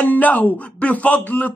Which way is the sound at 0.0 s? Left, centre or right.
Left.